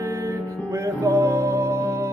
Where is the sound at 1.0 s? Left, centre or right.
Right.